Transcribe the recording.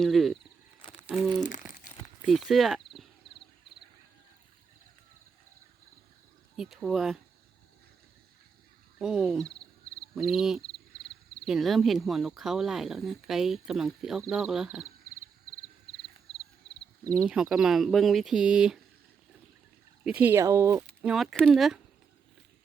หรือ อัน ผีเสื้อ นี่ทัว โอ้ วันนี้ เริ่มเห็นหัวนกเขาหลายแล้วนะใกล้กำลังสิออกดอกแล้วค่ะ วันนี้เราก็มาเบิ่งวิธีเอายอดขึ้นเด้อ